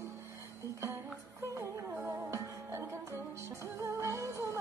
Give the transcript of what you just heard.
Because I feel unconditional. To erase.